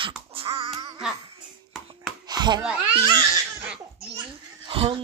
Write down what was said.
Happy.